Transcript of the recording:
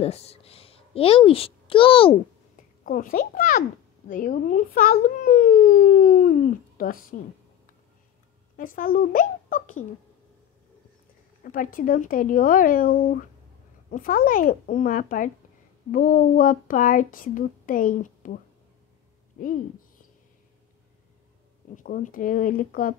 Eu estou concentrado. Eu não falo muito assim, mas falo bem pouquinho. Na partida anterior eu não falei uma boa parte do tempo. Ih, encontrei o helicóptero.